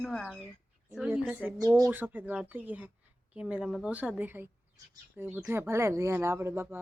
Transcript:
ન આવે. એ થશે. બહુ સફેદ વાળ થઈ ગયા છે, કેમેરામાં તો ઓછા દેખાય. તો એ બધું ભલે રહ્યા ને આપણે બાપા.